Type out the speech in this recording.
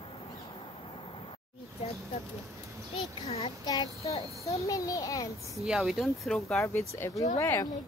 Because there's so many ants. Yeah, we don't throw garbage everywhere.